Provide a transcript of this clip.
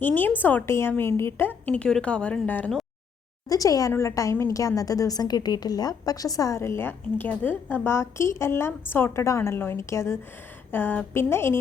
ഇനിയും സോർട്ട് ചെയ്യാൻ വേണ്ടിയിട്ട് എനിക്കൊരു കവർ ഉണ്ടായിരുന്നു. അത് ചെയ്യാനുള്ള ടൈം എനിക്ക് അന്നത്തെ ദിവസം കിട്ടിയിട്ടില്ല. പക്ഷെ സാരമില്ല, എനിക്കത് ബാക്കി എല്ലാം സോർട്ടഡ് ആണല്ലോ. എനിക്കത് പിന്നെ ഇനി.